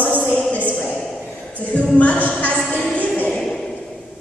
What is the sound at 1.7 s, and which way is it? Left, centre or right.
Speech, left.